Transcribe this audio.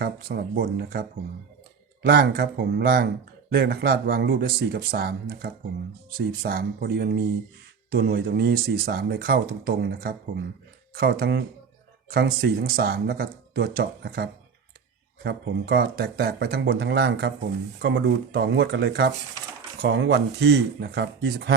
ครับสำหรับบนนะครับผม ล่างครับผมล่างเลขนักราชวางรูปได้4กับ3นะครับผม4 3พอดีมันมีตัวหน่วยตรงนี้ 4 3เลยเข้าตรงๆนะครับผมเข้าทั้ง ครั้ง 4 ทั้ง 3 แล้วก็ตัวเจาะนะครับ ครับผมก็แตกๆไปทั้งบนทั้งล่างครับผมก็มาดูต่องวดกันเลยครับ ของวันที่นะครับ